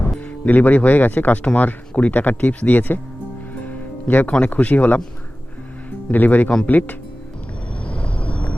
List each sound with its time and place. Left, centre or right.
0.4 s speech: left
6.1 s speech: left
7.9 s a sound: centre